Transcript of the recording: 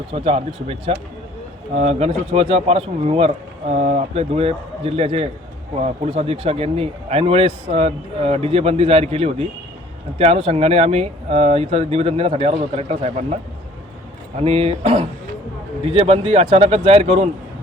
उत्सवाच्या हार्दिक शुभेच्छा. गणेशोत्सवाच्या पार्श्वभूमीवर आपले धुळे जिल्ह्याचे पोलीस अधीक्षक यांनी ऐनवेळेस डीजे बंदी जाहीर केली होती आणि त्या अनुषंगाने आम्ही इथं निवेदन देण्यासाठी आलो होतो कलेक्टर साहेबांना. आणि डीजे बंदी अचानकच जाहीर करून.